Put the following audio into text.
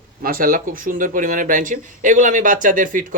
মাশাআল্লাহ, খুব সুন্দর পরিমাণে ব্রাইন শিম। এগুলো আমি বাচ্চাদের ফিট।